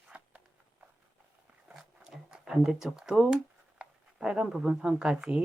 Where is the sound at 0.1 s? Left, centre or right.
Centre.